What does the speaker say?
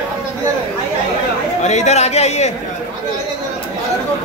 अरे इधर आगे आइए।